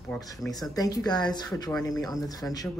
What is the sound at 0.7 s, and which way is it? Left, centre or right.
A woman's voice, centre.